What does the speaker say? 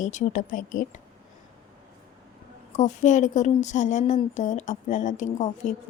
छोटं packet. Coffee add करून झाल्यानंतर आपल्याला ती कॉफी.